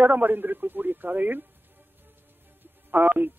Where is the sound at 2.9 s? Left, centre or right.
Right.